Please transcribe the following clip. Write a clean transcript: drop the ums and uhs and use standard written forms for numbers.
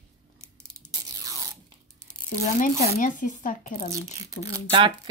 Sicuramente la mia si staccherà ad un certo punto. Tac.